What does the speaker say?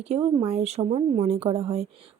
কেউ মায়ের সমান মনে করা হয়।